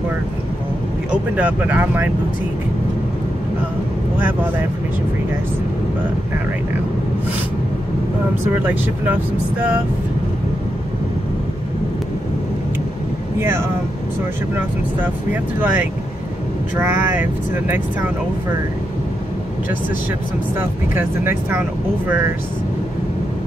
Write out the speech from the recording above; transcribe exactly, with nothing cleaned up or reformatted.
Or well, we opened up an online boutique. Um, we'll have all that information for you guys soon, but not right now. Um, so we're like shipping off some stuff. Yeah, um, so we're shipping off some stuff. We have to like drive to the next town over just to ship some stuff because the next town over's